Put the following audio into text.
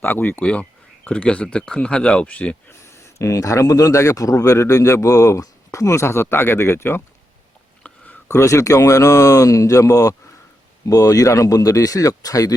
따고 있고요. 그렇게 했을 때 큰 하자 없이, 다른 분들은 대개 블루베리를 이제 뭐 품을 사서 따게 되겠죠. 그러실 경우에는 이제 뭐 일하는 분들이 실력 차이도